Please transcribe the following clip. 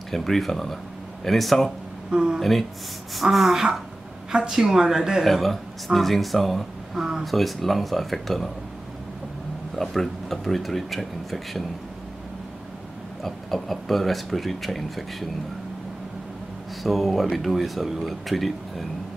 Can breathe or not? Any sound? Any? Ah, 哈啾啊，like that. Have sneezing sound. So his lungs are affected. The upper respiratory tract infection, upper respiratory tract infection. So what we do is we will treat it and.